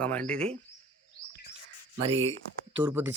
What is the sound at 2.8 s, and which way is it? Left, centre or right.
Speech, centre.